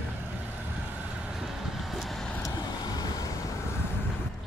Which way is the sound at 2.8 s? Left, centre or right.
Left.